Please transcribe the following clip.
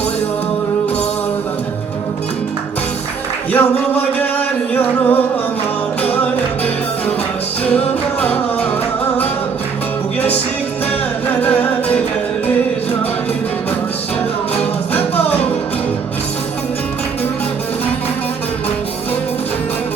Yollarda. Yanıma gel yanıma da yanı yanı başıma. Bu gençlikte neler geldi cahil başıma. Tempo!